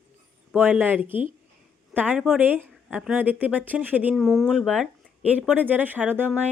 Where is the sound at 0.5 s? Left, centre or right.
Centre.